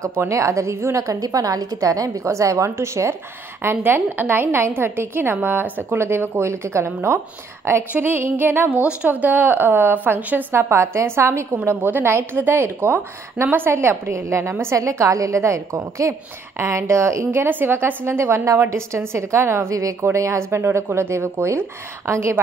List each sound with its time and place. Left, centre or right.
0.3 s a woman's voice: right
2.0 s a woman's voice: right
3.6 s a woman's voice: right
11.6 s a woman's voice: right
14.5 s a woman's voice: right
14.8 s a woman's voice: right
19.7 s a woman's voice: right
20.0 s a woman's voice: right